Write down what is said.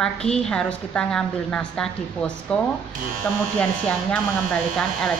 Pagi harus kita ngambil naskah di posko, kemudian siangnya mengembalikan.